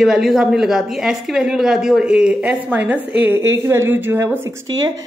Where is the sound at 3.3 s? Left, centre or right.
Right.